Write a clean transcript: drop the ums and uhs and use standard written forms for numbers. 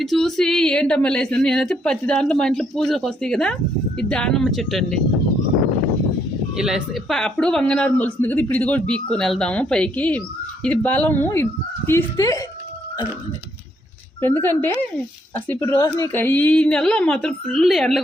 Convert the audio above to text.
చూసి ఏంటమ్మా లేసింది. నేనైతే ప్రతి దాంట్లో మా ఇంట్లో పూజలకు వస్తాయి కదా, ఇది దానమ్మ చెట్టు అండి. ఇలా అప్పుడు వంగనారు మొలిసింది కదా, ఇప్పుడు ఇది కూడా బీక్కొని వెళ్దాము పైకి. ఇది బలము, ఇది తీస్తే అదిగోండి. ఎందుకంటే అసలు ఇప్పుడు రోహిణి ఈ నెలలో మాత్రం ఫుల్ ఎండలు.